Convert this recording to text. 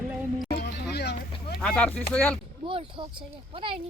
આ તાર શીશો યાર. બોલ ઠોક છે કે પડાય નહીં.